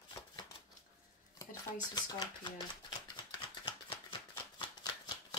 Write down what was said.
Advice for Scorpio.